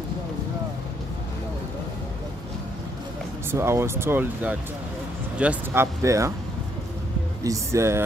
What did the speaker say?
So I was told that just up there is